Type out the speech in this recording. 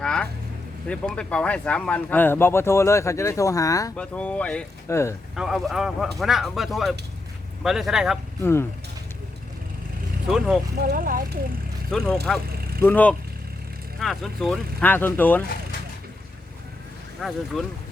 ขาทีนี้ผมไปเป่าให้3 วันครับ เออบอกเบอร์โทรเลยเขาจะได้โทรหา เบอร์โทรไอ้ เออ เอาหัวหน้าเบอร์โทรไอ้เบอร์เลยก็ได้ครับ อืม 06 เบอร์ละหลายทีม 06ครับ 06 500 500 500